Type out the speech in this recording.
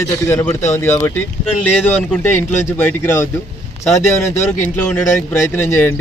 కనబడతా ఉంది కాబట్టి లేదు అనుకుంటే ఇంట్లోంచి బయటికి రావద్దు. సాధ్యమైనంత వరకు ఇంట్లో ఉండడానికి ప్రయత్నం చేయండి.